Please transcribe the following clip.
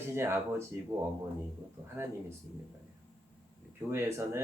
이제 아버지이고 어머니이고 또 하나님일 수 있는 거예요. 교회에서는.